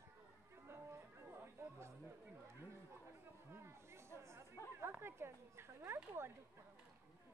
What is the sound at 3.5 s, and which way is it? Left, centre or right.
Chatter, right.